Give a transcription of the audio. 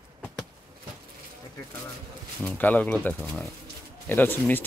কালারগুলো দেখো। হ্যাঁ, এটা হচ্ছে মিষ্টি।